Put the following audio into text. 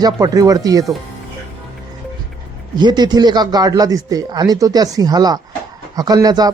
पटरीवरती येतो. हे तेथील एका गार्डला दिसते आणि तो त्या सिंहाला हकलण्याचा.